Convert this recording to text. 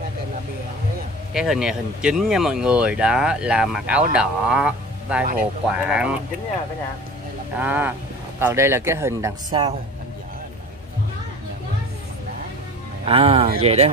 Cái hình này hình chính nha mọi người, đó là mặc áo đỏ, vai hồ quảng. Đó. Còn đây là cái hình đằng sau. À vậy đó.